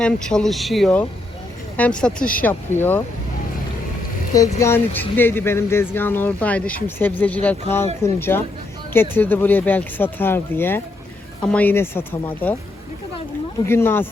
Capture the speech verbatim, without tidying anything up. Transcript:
Hem çalışıyor hem satış yapıyor. Tezgahın içindeydi, benim tezgahın oradaydı. Şimdi sebzeciler kalkınca getirdi buraya belki satar diye. Ama yine satamadı. Bugün nasip.